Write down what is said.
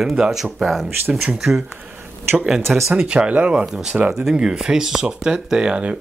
Daha çok beğenmiştim. Çünkü çok enteresan hikayeler vardı mesela. Dediğim gibi Faces of Death de yani.